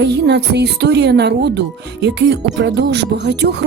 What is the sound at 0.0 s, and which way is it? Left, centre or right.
Speech, right.